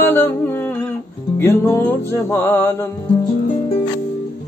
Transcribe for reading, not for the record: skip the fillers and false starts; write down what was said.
Gel nur cemalym.